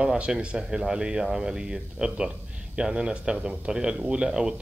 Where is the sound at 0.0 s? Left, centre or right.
Centre.